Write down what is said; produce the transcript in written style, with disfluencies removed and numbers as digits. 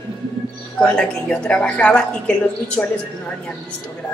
Con la que yo trabajaba y que los huicholes no habían visto.